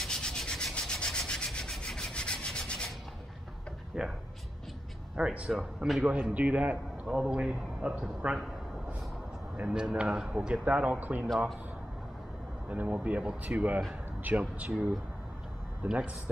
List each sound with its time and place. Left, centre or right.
0.0 s rub: centre
3.9 s speech: centre
5.1 s a man's voice: centre
7.1 s a man's voice: centre
7.3 s speech: centre
9.6 s speech: centre
11.2 s a man's voice: centre
12.6 s speech: centre